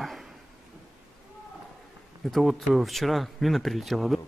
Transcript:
Это вот вчера мина прилетела, да?